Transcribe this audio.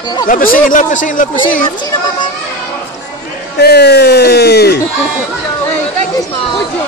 Laat me zien, laat me zien, laat me zien. Hey! Hey, kijk eens man.